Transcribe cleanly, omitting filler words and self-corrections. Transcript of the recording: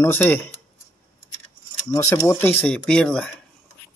No se bote y se pierda.